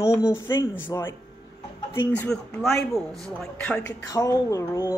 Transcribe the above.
Normal things like things with labels like Coca-Cola or